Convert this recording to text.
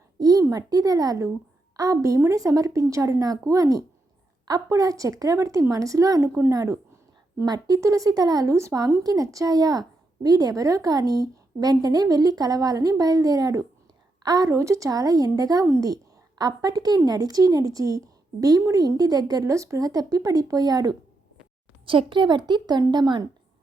ఈ మట్టి దళాలు ఆ భీముడే సమర్పించాడు నాకు అని. అప్పుడు ఆ చక్రవర్తి మనసులో అనుకున్నాడు, మట్టి తులసి దళాలు స్వామికి నచ్చాయా? వీడెవరో కానీ వెంటనే వెళ్ళి కలవాలని బయలుదేరాడు. ఆ రోజు చాలా ఎండగా ఉంది. అప్పటికే నడిచి నడిచి భీముడు ఇంటి దగ్గరలో స్పృహ తప్పి పడిపోయాడు. చక్రవర్తి తొండమాన్.